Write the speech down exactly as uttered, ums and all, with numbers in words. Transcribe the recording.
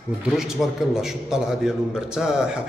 والدروج تبارك الله شو الطلعة ديالو مرتاحة.